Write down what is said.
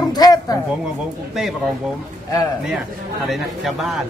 รุงเทพ ของผมกรุงเทพของผม เนี่ยอะไรนะจะบ้า